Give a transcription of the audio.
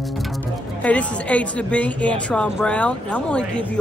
Hey, this is H to B, Antron Brown, and I'm going to give you